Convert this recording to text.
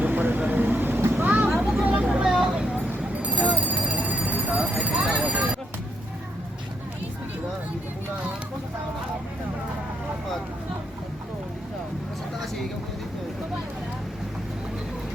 Dito muna ha. Apat. Tatlo, isa. Sa taas, ikaw muna dito.